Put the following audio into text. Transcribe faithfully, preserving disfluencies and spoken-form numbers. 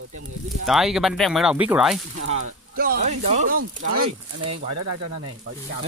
Đấy, cái bánh răng bắt đầu biết rồi. Trời ơi, được. Đây, anh em gọi đó ra cho anh này, gọi chào.